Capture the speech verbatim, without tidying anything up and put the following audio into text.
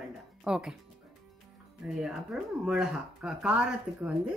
வேண்டாம். ஓகே. அப்புறம் மிளகா, காரத்துக்கு வந்து.